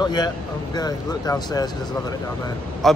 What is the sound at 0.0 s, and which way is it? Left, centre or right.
Speech, centre.